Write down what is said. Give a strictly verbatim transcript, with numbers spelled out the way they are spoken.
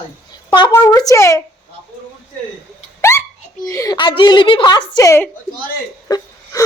পাঁপড় উড়ছে আর জিলিপি ভাসছে।